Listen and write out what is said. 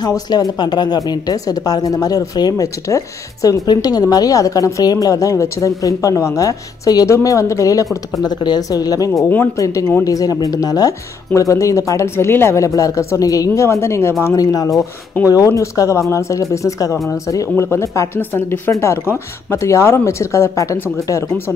ஹவுஸில் வந்து பண்ணுறாங்க அப்படின்ட்டு. ஸோ இது பாருங்கள், இந்த மாதிரி ஒரு ஃப்ரேம் வச்சுட்டு ஸோ இவங்க பிரிண்டிங் இந்த மாதிரி அதுக்கான ஃப்ரேமில் வந்து வச்சு தான் பிரிண்ட் பண்ணுவாங்க. ஸோ எதுவுமே வந்து வெளியில் கொடுத்து பண்ணுறது கிடையாது. ஸோ எல்லாமே உங்கள் own printing, own design அப்படின்றதுனால உங்களுக்கு வந்து இந்த பேட்டர்ன்ஸ் வெளியில் அவைலபிளாக இருக்குது. ஸோ நீங்கள் இங்கே வந்து நீங்கள் வாங்குனீங்கனாலோ, உங்கள் ஓன் யூஸ்க்காக வாங்கினாலும் சரி, இல்லை பிஸ்னஸ்க்காக வாங்கினாலும் சரி, உங்களுக்கு வந்து பேட்டர்ன்ஸ் வந்து டிஃப்ரெண்ட்டாக இருக்கும். மற்ற யாரும் வச்சிருக்காத பேட்டர்ன்ஸ் உங்ககிட்ட இருக்கும். ஸோ.